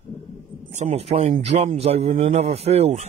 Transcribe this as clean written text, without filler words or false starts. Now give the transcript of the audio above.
Someone's playing drums over in another field.